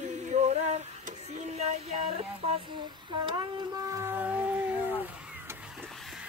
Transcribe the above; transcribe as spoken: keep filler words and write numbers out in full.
Llorar sin hallar paz ni calma.